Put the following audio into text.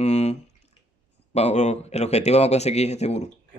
El objetivo vamos a conseguir seguro.